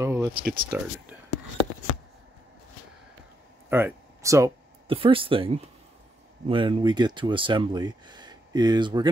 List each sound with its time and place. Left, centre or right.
0.0 s a sound: centre
0.4 s speech: right
3.6 s speech: centre